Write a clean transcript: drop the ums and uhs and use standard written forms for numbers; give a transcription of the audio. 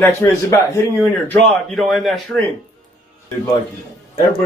Next move is about hitting you in your jaw if you don't end that stream. Dude, Lucky. Everybody.